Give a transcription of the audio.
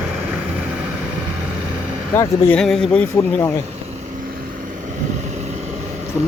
ยากสิไปเย็นให้ไหนสิบ่มีฝุ่นพี่น้องเลย ฝุ่น